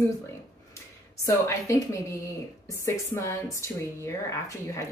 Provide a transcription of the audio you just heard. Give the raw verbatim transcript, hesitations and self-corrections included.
Smoothly. So I think maybe six months to a year after you had